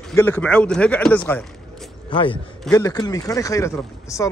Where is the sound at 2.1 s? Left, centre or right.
Centre.